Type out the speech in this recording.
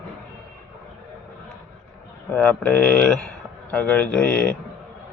હવે આપણે આગળ જોઈએ.